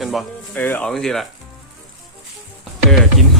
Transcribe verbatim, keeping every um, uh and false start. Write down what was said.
ห็นบ่เออเอาจังซี่ละ เออกิน